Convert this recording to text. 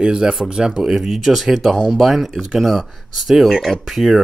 Is that, for example, if you just hit the home button, it's gonna still appear.